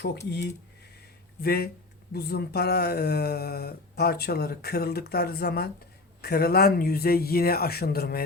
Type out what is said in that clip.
Çok iyi ve bu zımpara parçaları kırıldıkları zaman kırılan yüzey yine aşındırmaya.